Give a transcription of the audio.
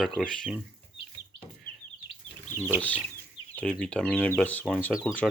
Jakości. Bez tej witaminy, bez słońca. Kurczaki.